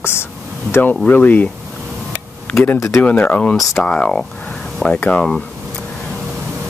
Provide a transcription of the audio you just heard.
Don't really get into doing their own style. Like,